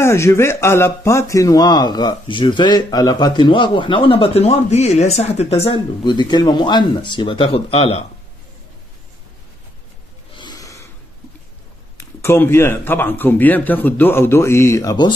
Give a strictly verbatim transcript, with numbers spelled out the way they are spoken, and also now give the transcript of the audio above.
Je vais à la patinoire. Je vais à la patinoire، وإحنا قلنا patinoire دي اللي هي ساحة التزلج، ودي كلمة مؤنث يبقى تاخد à la. Combien، طبعا combien بتاخد de أو de إيه apostrophe.